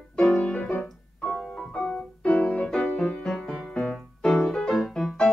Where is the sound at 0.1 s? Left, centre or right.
Centre.